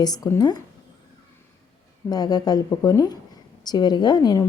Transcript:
వేసుకున్న బాగా కలుపుకొని చివరిగా నేను.